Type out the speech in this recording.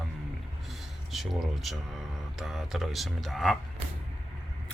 식으로 다 들어 있습니다.